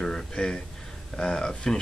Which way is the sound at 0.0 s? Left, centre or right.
Centre.